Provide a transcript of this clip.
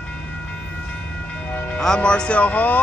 I'm Marcel Hall.